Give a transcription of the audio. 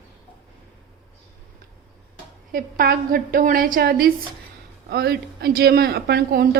हे पाक घट्ट होण्याच्या आधीच जे आपण कोणतं.